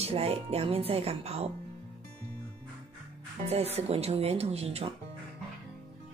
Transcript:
起来，两面再擀薄，再次滚成圆筒形状。